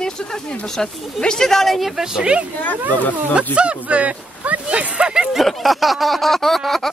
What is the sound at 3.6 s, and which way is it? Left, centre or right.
Speech, right.